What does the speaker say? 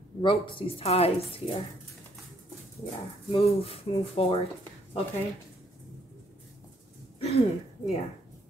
ropes, these ties here. Yeah, move forward. Okay. Yeah.